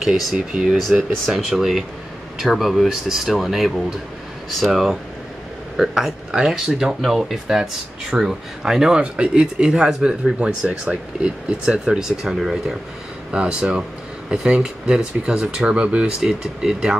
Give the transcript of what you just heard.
CPUs that essentially TurboBoost is still enabled. So I actually don't know if that's true. I know it has been at 3.6, like it said 3600 right there. So I think that it's because of Turbo Boost, it